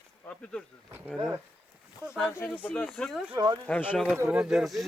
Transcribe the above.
Abi dursun. Böyle. Kurban derisi yüzüyor. Ha, şu anda kurban derisi.